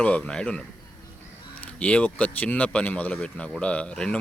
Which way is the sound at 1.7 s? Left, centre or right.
Centre.